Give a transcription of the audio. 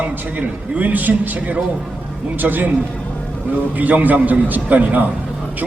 체계를 유일신 체계로 뭉쳐진 그 비정상적인 집단이나.